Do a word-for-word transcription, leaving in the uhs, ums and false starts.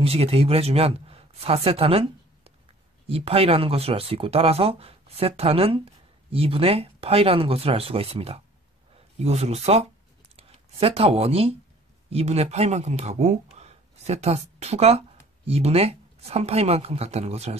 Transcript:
공식에 대입을 해주면 사세타는 이 파이라는 것을 알 수 있고 따라서 세타는 이분의 파이라는 것을 알 수가 있습니다. 이것으로써 세타 일이 이분의 파이만큼 가고 세타 이가 이분의 삼 파이만큼 갔다는 것을 알